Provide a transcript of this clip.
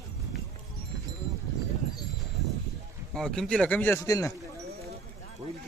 किमतीला कमी जास्त होतील ना? होईल.